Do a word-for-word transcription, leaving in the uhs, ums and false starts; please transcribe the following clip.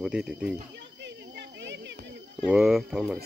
Dei dei. Wo bhal mari.